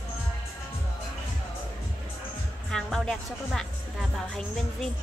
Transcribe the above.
Hàng bao đẹp cho các bạn và bảo hành nguyên zin.